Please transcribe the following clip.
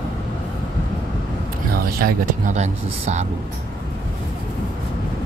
然后下一个停靠站是沙鹿。